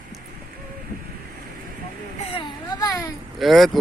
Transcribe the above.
Baba. Evet.